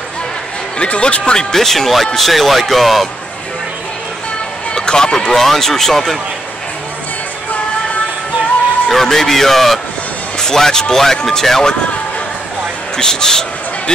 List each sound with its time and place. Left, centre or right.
0.7 s speech: left; by 3.1 s centre
4.7 s speech: centre
5.3 s speech: centre
8.8 s speech: centre
12.9 s speech: centre